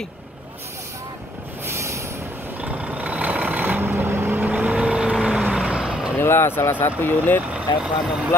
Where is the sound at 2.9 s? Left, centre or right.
Right.